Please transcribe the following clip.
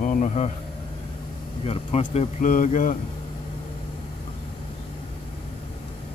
I don't know how you gotta punch that plug out.